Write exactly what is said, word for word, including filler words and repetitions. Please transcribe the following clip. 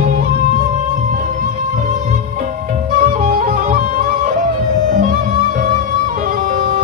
(no speech)